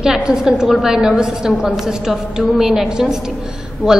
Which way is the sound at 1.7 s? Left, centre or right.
Centre.